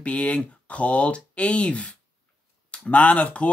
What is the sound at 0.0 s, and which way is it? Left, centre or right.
Speech, left.